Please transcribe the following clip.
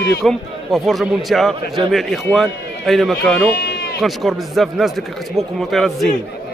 لكم وفرجه ممتعة جميع الاخوان أينما كانوا. كنشكر بزاف الناس اللي كيكتبوا كومونتيرات زينين.